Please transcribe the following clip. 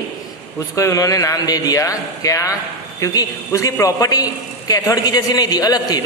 उसको उन्होंने नाम दे दिया क्या, क्योंकि उसकी प्रॉपर्टी कैथोड की जैसी नहीं थी, अलग थी।